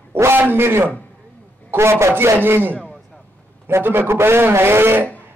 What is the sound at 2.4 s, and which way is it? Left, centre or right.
A man's voice, right.